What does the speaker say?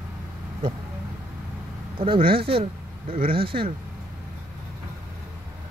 Loh, kok udah berhasil? Udah berhasil.